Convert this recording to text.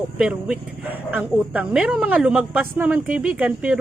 Per week ang utang. Merong mga lumagpas naman, kaibigan, pero